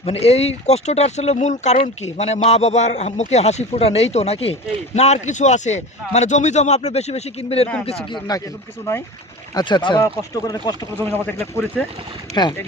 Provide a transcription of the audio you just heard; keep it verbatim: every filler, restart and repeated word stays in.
মানে এই কষ্টটা আসলে মূল কারণ কি? মানে মা বাবার মুখে হাসি ফোটা নেই তো নাকি? না আর কিছু আছে? মানে জমি জমা আপনি বেশি বেশি কিনবেন এরকম কিছু কি নাকি? এরকম কিছু নাই। আচ্ছা আচ্ছা। বাবা কষ্ট করে কষ্ট করে জমি জমা যেগুলো করেছে, হ্যাঁ।